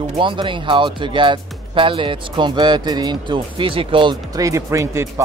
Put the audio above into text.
You're wondering how to get pellets converted into physical 3D printed parts.